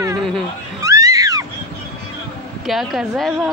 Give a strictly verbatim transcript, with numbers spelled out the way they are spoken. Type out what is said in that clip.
क्या कर रहा है बाबू?